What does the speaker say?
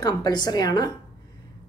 കമ്പൽസറിയാണ്.